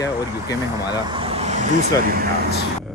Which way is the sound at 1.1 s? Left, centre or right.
Right.